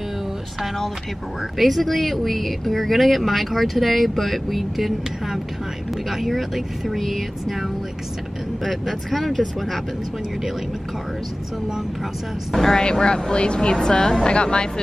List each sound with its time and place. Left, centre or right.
1.6 s speech: centre
12.5 s a woman's voice: centre